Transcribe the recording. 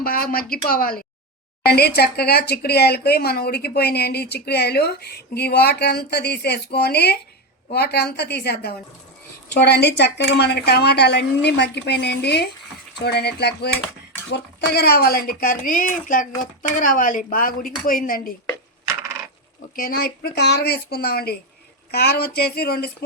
బాగా మగ్గిపోవాలి అండి. చక్కగా చిక్కుడుకాయలకి మనం ఉడికిపోయినాయండి ఈ చిక్కుడుకాయలు. ఈ వాటర్ అంతా తీసేసుకొని వాటర్ అంతా తీసేద్దామండి. చూడండి, చక్కగా మనకు టమాటాలు అన్నీ మగ్గిపోయినాయండి. చూడండి, ఇట్లా గుత్తగా రావాలండి కర్రీ, ఇట్లా గుత్తగా రావాలి. బాగా ఉడికిపోయిందండి. ఓకేనా? ఇప్పుడు కారం వేసుకుందామండి. కారం వచ్చేసి 2 స్పూన్లు.